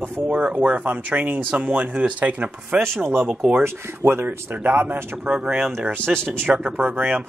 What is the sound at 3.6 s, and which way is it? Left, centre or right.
Speech, right.